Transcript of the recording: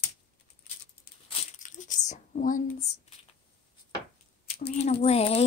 Oops, one's ran away.